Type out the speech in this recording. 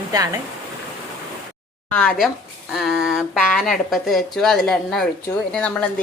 ആണ്. ആദ്യം പാൻ അടുപ്പത്ത് വെച്ചു, അതിൽ എണ്ണ ഒഴിച്ചു. ഇനി നമ്മൾ എന്ത്